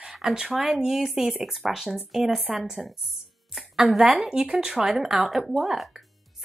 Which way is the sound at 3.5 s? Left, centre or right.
Centre.